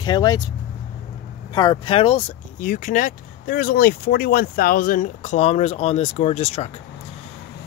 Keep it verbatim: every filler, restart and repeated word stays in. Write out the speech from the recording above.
Headlights, power pedals, Uconnect. There is only forty-one thousand kilometers on this gorgeous truck.